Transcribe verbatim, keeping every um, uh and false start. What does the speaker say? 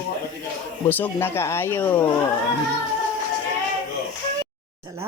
Busog na kaayo.